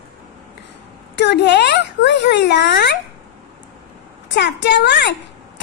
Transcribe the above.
Today we will learn Chapter 1.